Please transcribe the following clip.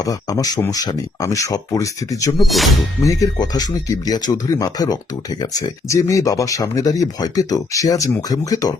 বাবা, আমার সমস্যা নেই, আমি সব পরিস্থিতির জন্য প্রস্তুত। মেহেকের কথা শুনে কিবরিয়া চৌধুরী মাথায় রক্ত উঠে গেছে। যে মেয়ে বাবার সামনে দাঁড়িয়ে ভয় পেত, সে আজ মুখে মুখে তর্ক।